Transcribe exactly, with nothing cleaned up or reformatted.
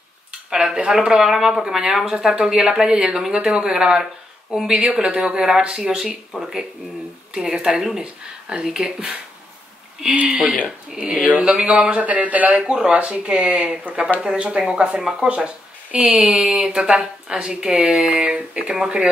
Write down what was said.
Para dejarlo programado, porque mañana vamos a estar todo el día en la playa y el domingo tengo que grabar un vídeo que lo tengo que grabar sí o sí, porque mmm, tiene que estar el lunes. Así que... Oye, y el yo... domingo vamos a tener tela de curro, así que... porque aparte de eso tengo que hacer más cosas. Y total, así que, que hemos querido